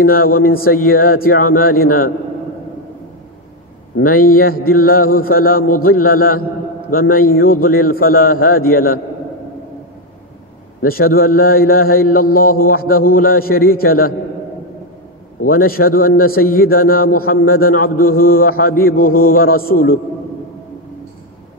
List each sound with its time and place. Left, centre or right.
0.0 s a man's voice: left
3.9 s a man's voice: left
10.8 s a man's voice: left
15.4 s a man's voice: left